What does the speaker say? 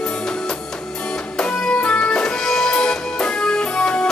(no speech)